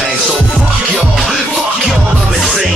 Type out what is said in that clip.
So fuck y'all, I'm insane.